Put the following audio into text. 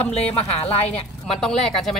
ทำเลมหาลัยเนี่ยมันต้องแลกกันใช่ไหม